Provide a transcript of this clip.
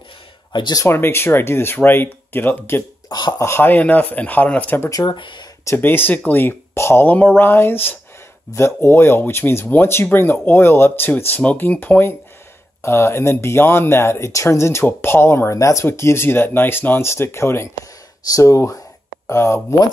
I just want to make sure I do this right, get a high enough and hot enough temperature to basically polymerize the oil, which means once you bring the oil up to its smoking point, and then beyond that, it turns into a polymer, and that's what gives you that nice nonstick coating. So once